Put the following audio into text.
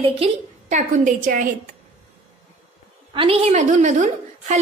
देखील टाकून द्यायचे आहेत आणि हे मधून मधून.